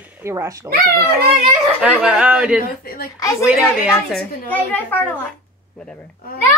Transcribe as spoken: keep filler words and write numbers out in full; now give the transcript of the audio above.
Irrational. No, no, no, no. Oh, well, oh, did No, like, I we know the answer? That I fart a lot. Whatever. Uh, No!